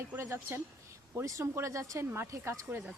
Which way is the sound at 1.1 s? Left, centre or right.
Right.